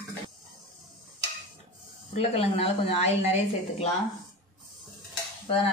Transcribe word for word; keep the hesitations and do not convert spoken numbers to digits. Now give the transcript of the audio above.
உருளைக்கிழங்குனால கொஞ்சம் ஆயில் நிறைய சேர்த்துக்கலாம். அப்போ தான்.